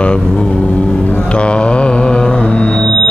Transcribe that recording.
Bhutan.